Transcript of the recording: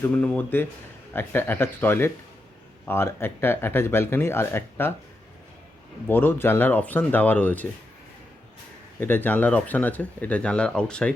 রুমের মধ্যে একটা অ্যাটাচ টয়লেট আর একটা অ্যাটাচ ব্যালকনি আর একটা বড় জানলার অপশান দেওয়া রয়েছে। এটা জানলার অপশান আছে, এটা জানলার আউটসাইড।